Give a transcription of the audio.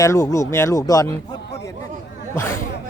ลูกลูกแม่ลูกดอน